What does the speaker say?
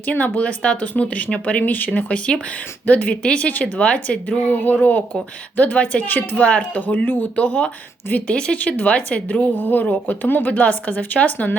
Які набули статус внутрішньо переміщених осіб до 2022 року, до 24 лютого 2022 року. Тому, будь ласка, завчасно не